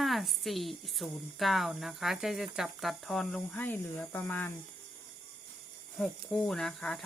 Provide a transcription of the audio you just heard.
5409 นะคะจะจับตัดทอนลงให้เหลือประมาณ 6 คู่นะคะ